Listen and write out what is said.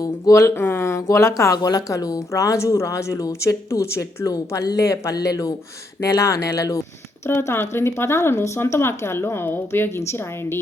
గొలక గొలకలు, రాజు రాజులు, చెట్టు చెట్లు, పల్లె పల్లెలు, నెల నెలలు. తర్వాత క్రింది పదాలను సొంత వాక్యాల్లో ఉపయోగించి రాయండి.